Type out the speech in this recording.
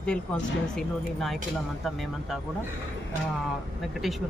బద్వేల్ కాన్స్టిట్యున్సీలోని నాయకులమంతా మేమంతా కూడా వెంకటేశ్వర.